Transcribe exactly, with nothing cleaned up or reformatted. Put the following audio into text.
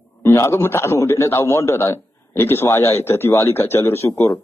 Ya aku tak ndekne tau mondok ta. Iki swayahe dadi wali gak jalur syukur.